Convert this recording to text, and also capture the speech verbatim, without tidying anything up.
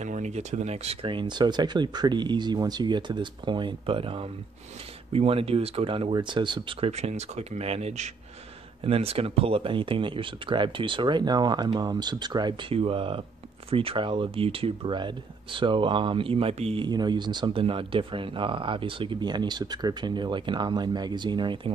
And we're gonna get to the next screen. So it's actually pretty easy once you get to this point, but um, what you wanna do is go down to where it says subscriptions, click manage, and then it's gonna pull up anything that you're subscribed to. So right now I'm um, subscribed to a free trial of YouTube Red. So um, you might be, you know, using something uh, different. Uh, obviously, it could be any subscription to like an online magazine or anything.